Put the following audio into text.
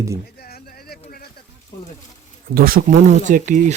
দিন। দর্শক, মনে হচ্ছে একটি।